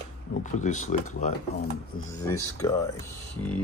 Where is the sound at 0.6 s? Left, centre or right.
Left.